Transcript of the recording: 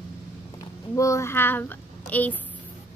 We'll have a